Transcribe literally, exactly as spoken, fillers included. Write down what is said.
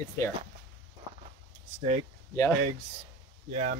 It's there. Steak, Yeah. eggs, yeah.